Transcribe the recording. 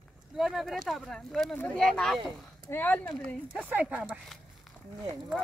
دوی من بره تا برم. دوی من بره. بیای ما. ای حال من بره. تسای پا.